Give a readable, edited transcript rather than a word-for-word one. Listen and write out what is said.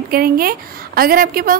करेंगे। अगर आपके पास